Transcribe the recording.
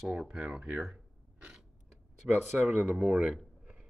Solar panel here. It's about 7 in the morning.